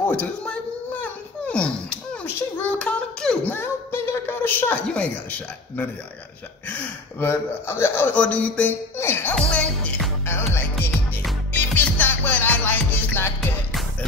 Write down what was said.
Forward to. It's like, man, she real kind of cute, man. I don't think I got a shot. You ain't got a shot. None of y'all got a shot. But or do you think, man, I don't like it. I don't like anything. If it's not what I like, it's not good.